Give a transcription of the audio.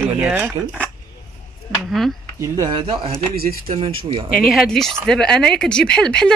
على هذا الشكل. الا هذا اللي زايد في الثمن شوية. يعني هاد اللي شفت دابا انايا كتجي بحال.